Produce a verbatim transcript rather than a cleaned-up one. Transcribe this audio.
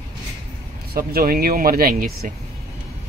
सब जो होंगे वो मर जाएंगे इससे।